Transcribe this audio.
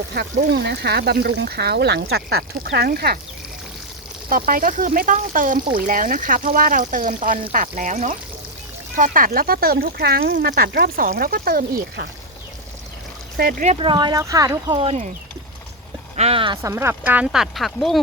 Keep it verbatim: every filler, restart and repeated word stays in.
ผักบุ้งนะคะบำรุงเขาหลังจากตัดทุกครั้งค่ะ ต่อไปก็คือไม่ต้องเติมปุ๋ยแล้วนะคะ เพราะว่าเราเติมตอนตัดแล้วเนาะ พอตัดแล้วก็เติมทุกครั้งมาตัดรอบสองแล้วก็เติมอีกค่ะ เสร็จเรียบร้อยแล้วค่ะทุกคน อ่าสำหรับการตัดผักบุ้ง